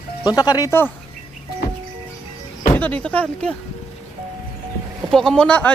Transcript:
Punta ka rito. Dito, dito ka. Halika. Upo ka muna.